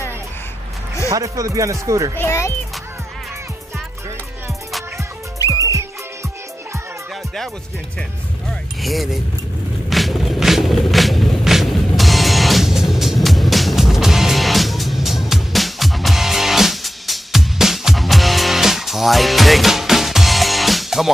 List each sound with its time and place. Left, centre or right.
1.1 s speech: right
2.1 s a child's voice: left
5.5 s music: right
8.5 s mechanisms: centre
9.8 s music: centre